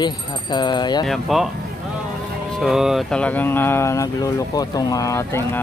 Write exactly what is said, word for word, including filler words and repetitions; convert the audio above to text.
At uh, yan, yan po. So talagang uh, nagluloko itong uh, ating uh,